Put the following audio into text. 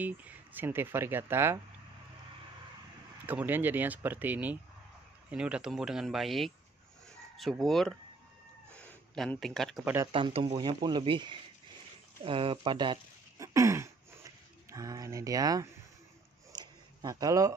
Sinte variegata. Kemudian jadinya seperti ini. Ini udah tumbuh dengan baik, subur, dan tingkat kepadatan tumbuhnya pun lebih padat. Nah, ini dia. Nah, kalau